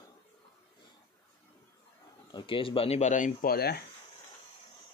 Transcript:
Okey, sebab ni barang import eh.